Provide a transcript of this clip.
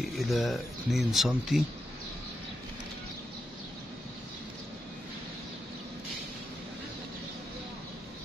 إلى 2 سنتي.